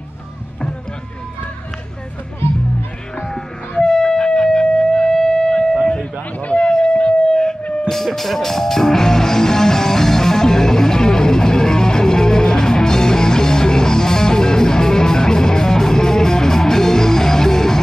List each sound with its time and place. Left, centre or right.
3.2 s music: centre
3.8 s a sound: centre; by 7.4 s left
7.9 s music: centre